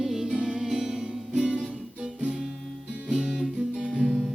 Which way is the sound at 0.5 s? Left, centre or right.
Right.